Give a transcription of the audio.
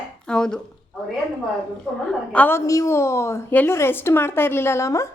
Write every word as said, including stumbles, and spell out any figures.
ಹೌದು. ಅವ್ರೇನು ದುಡ್ಕೊಂಬಂದು ನನಗೆ. ಅವಾಗ ನೀವು ಎಲ್ಲೂ ರೆಸ್ಟ್ ಮಾಡ್ತಾ ಇರಲಿಲ್ಲ ಅಲ್ಲಮ್ಮ?